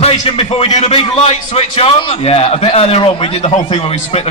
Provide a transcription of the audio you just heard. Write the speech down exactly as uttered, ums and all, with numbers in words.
Before we do the big light switch on. Yeah, a bit earlier on we did the whole thing where we split the